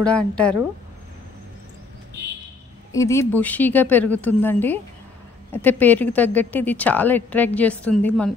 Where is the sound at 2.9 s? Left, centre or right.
Centre.